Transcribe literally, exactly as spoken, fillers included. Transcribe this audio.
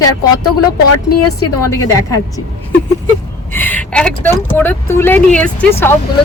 আর কতগুলো পট নিয়ে এসেছি তোমাদেরকে দেখাচ্ছি, একদম পুরো তুলে নিয়ে এসেছি সবগুলো।